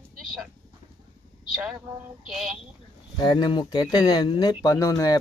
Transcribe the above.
Nws mus kev tej neb puas nug nws.